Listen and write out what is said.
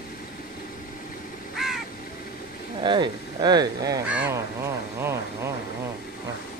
Hey, hey, hey.